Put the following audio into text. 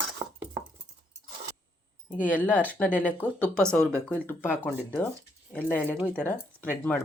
ಈಗ ಎಲ್ಲ ಅರಿಶಿಣದ ಎಲೆಕ್ಕೂ ತುಪ್ಪ ಸವರಬೇಕು. ಇಲ್ಲಿ ತುಪ್ಪ ಹಾಕ್ಕೊಂಡಿದ್ದು ಎಲ್ಲ ಎಲೆಗೂ ಈ ಥರ ಸ್ಪ್ರೆಡ್.